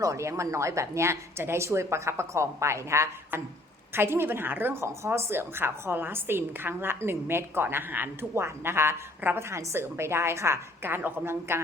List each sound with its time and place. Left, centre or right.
0.0 s speech: right
3.9 s a woman's voice: right